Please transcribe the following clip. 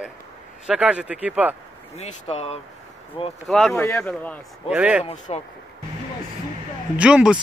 Šta kažete, ekipa? Ništa. Hladno. Bilo jebeno danas. Jel je? Sam u šoku. Džumbus.